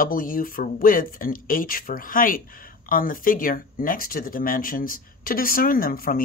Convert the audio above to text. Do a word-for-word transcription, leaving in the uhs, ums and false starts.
W for width and H for height on the figure next to the dimensions to discern them from